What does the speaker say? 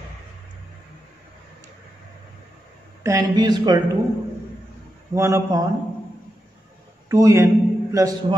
Tan B is equal to 1 upon 2n plus 1.